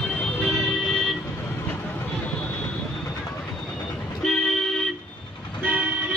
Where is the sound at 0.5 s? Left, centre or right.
Centre.